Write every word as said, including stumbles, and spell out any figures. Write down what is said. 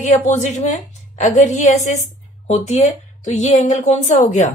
के अपोजिट में है। अगर ये ऐसे होती है तो ये एंगल कौन सा हो गया?